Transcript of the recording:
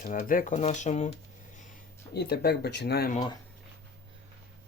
На деко нашому. І тепер починаємо.